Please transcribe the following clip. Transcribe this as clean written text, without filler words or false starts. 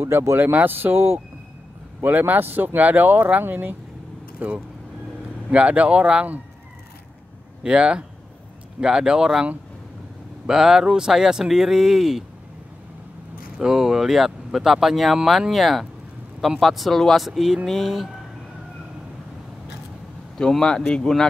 Udah boleh masuk. Boleh masuk, nggak ada orang ini. Tuh, nggak ada orang. Ya, nggak ada orang. Baru saya sendiri. Tuh, lihat betapa nyamannya tempat seluas ini cuma digunakan.